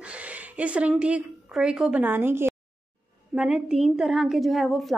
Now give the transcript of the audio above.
इस ring T tray को बनाने के मैंने तीन तरह के जो है वो।